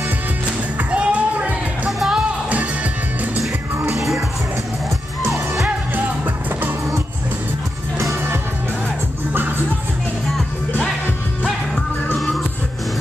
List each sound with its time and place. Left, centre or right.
0.7 s music: centre
1.9 s music: centre
9.3 s music: right